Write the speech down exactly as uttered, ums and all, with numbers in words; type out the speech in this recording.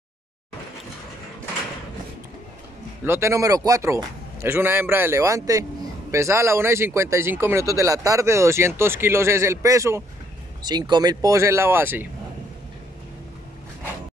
Lote número cuatro, es una hembra de Levante, pesada a la una y cincuenta y cinco minutos de la tarde, doscientos kilos es el peso, cinco mil pesos es la base.